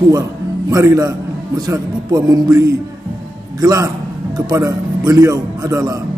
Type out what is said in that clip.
Papua, marilah masyarakat Papua memberi gelar kepada beliau adalah.